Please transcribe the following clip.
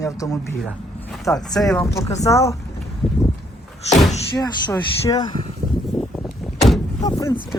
Автомобіля. Так, це я вам показав. Що ще, що ще? Та, в принципі,